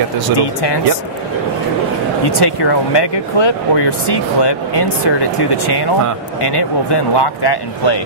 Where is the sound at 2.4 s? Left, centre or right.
Left.